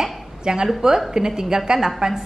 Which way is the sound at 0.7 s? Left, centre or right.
Centre.